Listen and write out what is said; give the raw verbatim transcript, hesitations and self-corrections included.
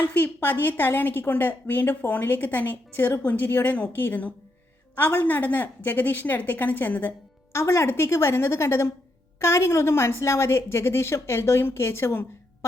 ആൽഫി പതിയെ തലയണക്കിക്കൊണ്ട് വീണ്ടും ഫോണിലേക്ക് തന്നെ ചെറു പുഞ്ചിരിയോടെ നോക്കിയിരുന്നു. അവൾ നടന്ന് ജഗദീഷിന്റെ അടുത്തേക്കാണ് ചെന്നത്. അവൾ അടുത്തേക്ക് വരുന്നത് കണ്ടതും കാര്യങ്ങളൊന്നും മനസ്സിലാവാതെ ജഗദീഷും എൽദോയും കേശവും.